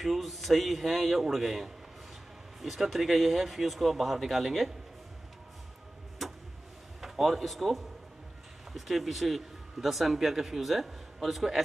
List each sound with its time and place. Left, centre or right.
0.0 s speech: centre
6.2 s vehicle: centre
7.0 s speech: centre